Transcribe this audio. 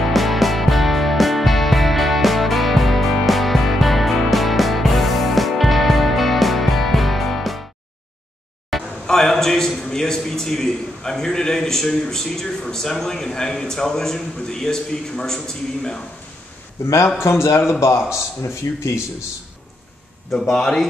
Hi, I'm Jason from ESPTV. I'm here today to show you the procedure for assembling and hanging a television with the ESP commercial TV mount. The mount comes out of the box in a few pieces. The body,